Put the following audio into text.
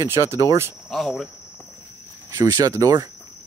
And shut the doors? I'll hold it. Should we shut the door?